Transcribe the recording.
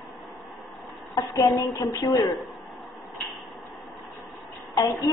A scanning computer. An